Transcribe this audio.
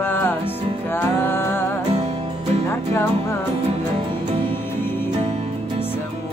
Suka, benar kau mengerti.